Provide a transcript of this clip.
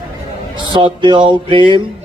Sroddheyo Ogrim.